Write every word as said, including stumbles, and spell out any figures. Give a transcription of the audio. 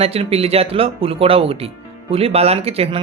నచ్చిన పిల్లి జాతిలో పులి కూడా ఒకటి. పులి బలానికి చిహ్నం.